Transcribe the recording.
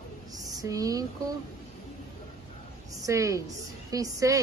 5, 6. Fiz 6.